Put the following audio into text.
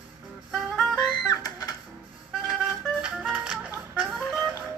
(no speech)